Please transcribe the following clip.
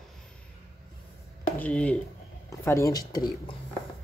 De farinha de trigo.